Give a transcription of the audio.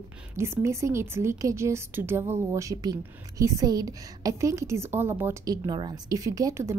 Dismissing its leakages to devil worshipping, he said, "I think it is all about ignorance. If you get to the